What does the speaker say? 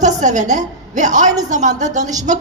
Ataseven'e ve aynı zamanda danışma